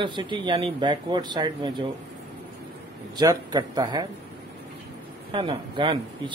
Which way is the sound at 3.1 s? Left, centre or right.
Centre.